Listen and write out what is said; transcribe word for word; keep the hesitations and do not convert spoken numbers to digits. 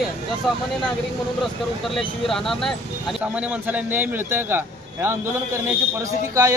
जर सामान्य नागरिक म्हणून रस्त्यावर उतरल्याशिवाय राहणार नाही आणि सामान्य माणसाला न्याय मिळतोय का? या आंदोलन करण्याची परिस्थिती काय?